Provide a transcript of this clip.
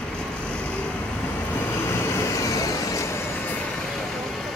(no speech)